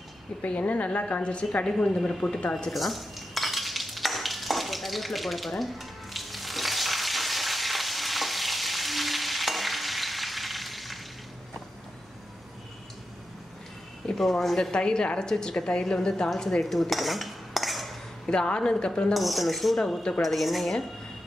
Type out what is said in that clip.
இப்போ எண்ணெய் நல்லா காஞ்சிருச்சு. கடுகு உளுந்தம் பருப்பு போட்டு தாளிச்சுக்கலாம். இப்போ கருவேப்பிலை போட போகிறேன். இப்போது அந்த தயிர் அரைச்சி வச்சுருக்க தயிரில் வந்து தாளிச்சதை எடுத்து ஊற்றிக்கலாம். இது ஆறுனதுக்கப்புறம் தான் ஊற்றணும், சூடாக ஊற்றக்கூடாது எண்ணெயை.